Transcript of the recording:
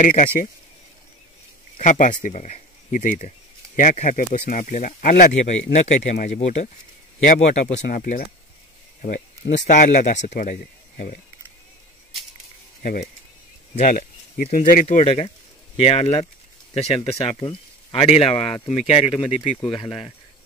बारीक असे खापा असते बघा इथं इथं. ह्या खाप्यापासून आपल्याला आल्हाद, हे बाई नक आहेत ह्या माझे बोट, ह्या बोटापासून आपल्याला हे बाई नुसतं आल्हाद असं तोडायचं. हे बाई, हे बाई झालं. इथून जरी तोडलं का हे आल्हाद जशाला तसं आपण आडी लावा, तुम्ही कॅरेटमध्ये पिकू घाला.